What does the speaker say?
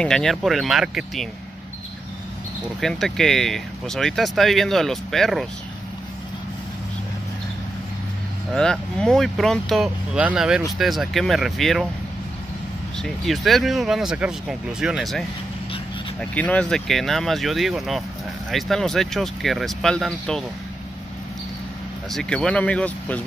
Engañar por el marketing, por gente que pues ahorita está viviendo de los perros. ¿Verdad? Muy pronto van a ver ustedes a qué me refiero, ¿sí? Y ustedes mismos van a sacar sus conclusiones, ¿eh? Aquí no es de que nada más yo digo, no. Ahí están los hechos que respaldan todo. Así que bueno, amigos, pues.